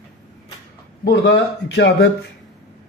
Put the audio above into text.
Burada iki adet.